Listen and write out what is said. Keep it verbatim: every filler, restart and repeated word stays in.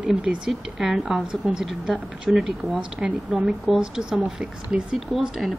Implicit and also consider the opportunity cost and economic cost, sum of explicit cost and.